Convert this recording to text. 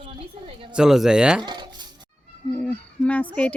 চলো যাই। হ্যাঁ, মাছ কেটে।